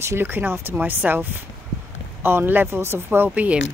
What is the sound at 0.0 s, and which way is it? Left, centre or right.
Speech, right.